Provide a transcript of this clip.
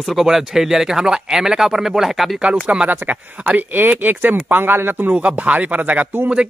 दूसरों को बोला झेल लिया, लेकिन हम लोग एमएलए का ऊपर में बोला है कभी कल उसका मजा चका। अभी एक एक से पंगा लेना तुम लोगों का भारी पड़ जाएगा। तू मुझे।